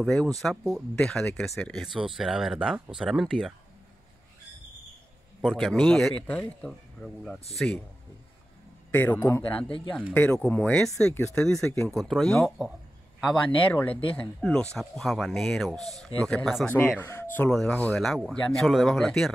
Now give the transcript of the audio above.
Ve un sapo, deja de crecer. ¿Eso será verdad o será mentira? Porque a mí... Esto regular, sí. Pero como grande ya no. Pero como ese que usted dice que encontró ahí. No, habanero les dicen. Los sapos habaneros. Los que pasan solo debajo del agua, solo debajo de la tierra.